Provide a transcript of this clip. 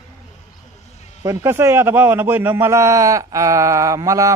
पण कसं आहे आता भावानं बहिण, मला.